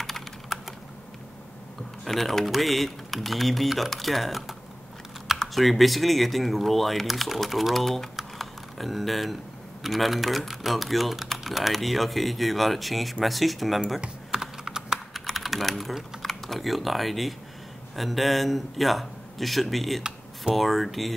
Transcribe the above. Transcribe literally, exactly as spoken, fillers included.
And then await D B dot get. So you're basically getting the role I D, so auto role, and then member dot guild the I D. Okay, you gotta change message to member, member dot guild I D, and then yeah, this should be it for the.